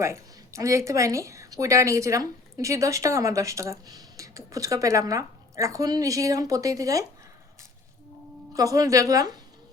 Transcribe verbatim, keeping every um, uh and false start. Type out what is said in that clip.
পাই, আমি দেখতে পাইনি। কুড়ি টাকা নিয়ে গেছিলাম, ঋষির দশ টাকা, আমার দশ টাকা। তো ফুচকা পেলাম না। এখন ঋষিকে যখন পড়তে দিতে যাই তখন দেখলাম।